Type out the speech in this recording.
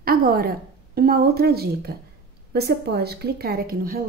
Agora, uma outra dica. Você pode clicar aqui no relógio.